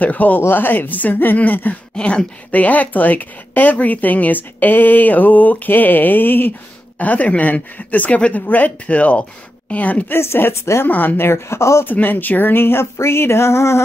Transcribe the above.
Their whole lives. And they act like everything is A-okay. Other men discover the red pill, and this sets them on their ultimate journey of freedom.